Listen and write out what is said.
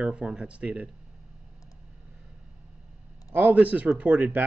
Terraform had stated. All this is reported back.